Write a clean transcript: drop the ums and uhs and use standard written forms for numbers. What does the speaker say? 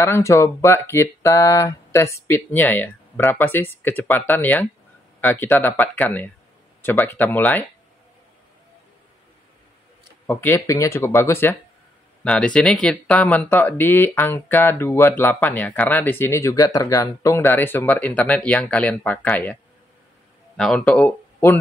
Sekarang coba kita tes speednya ya. Berapa sih kecepatan yang kita dapatkan ya. Coba kita mulai. Oke, pingnya cukup bagus ya. Nah, di sini kita mentok di angka 28 ya. Karena di sini juga tergantung dari sumber internet yang kalian pakai ya. Nah, untuk